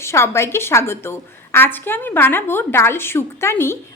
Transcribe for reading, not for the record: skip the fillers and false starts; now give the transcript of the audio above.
সবাইকে স্বাগত। আজকে আমি বানাবো ডাল শুক্তানি।